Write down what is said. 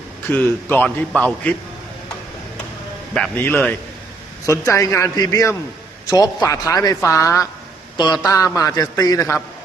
คือกลอนที่เบากริบ แบบนี้เลย สนใจงานพรีเมียมโช้คฝาท้ายไฟฟ้า Toyota Majesty นะครับ